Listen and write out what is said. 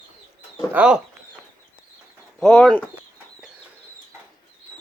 เอา พอ